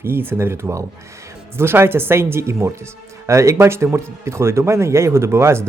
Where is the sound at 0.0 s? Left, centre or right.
Right.